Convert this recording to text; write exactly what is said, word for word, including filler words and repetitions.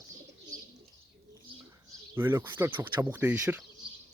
Böyle kuşlar çok çabuk değişir.